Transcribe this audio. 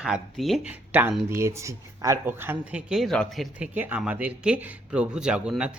হাত দিয়ে টান দিয়েছি। আর ওখান থেকে রথের থেকে আমাদেরকে প্রভু জগন্নাথ।